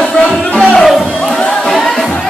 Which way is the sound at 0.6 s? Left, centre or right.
Centre.